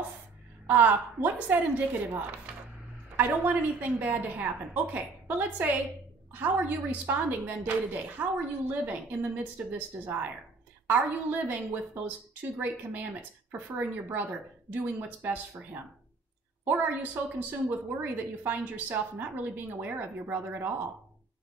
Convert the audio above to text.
What is that indicative of? I don't want anything bad to happen. Okay, but let's say, how are you responding then day to day? How are you living in the midst of this desire? Are you living with those two great commandments, preferring your brother, doing what's best for him? Or are you so consumed with worry that you find yourself not really being aware of your brother at all?